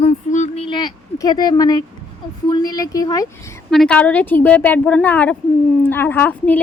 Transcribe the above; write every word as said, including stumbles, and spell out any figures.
ফুল নিলে খেতে মানে ফুল নিলে কি হয়, মানে কারোরই ঠিকভাবে পেট ভরে না, আর আর হাফ নিলে।